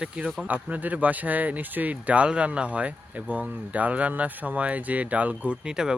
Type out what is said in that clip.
কীরকম? আপনাদের বাসায় নিশ্চয়ই ডাল রান্না হয় এবং ডাল রান্নার সময় যে ডাল ঘুটনিটা।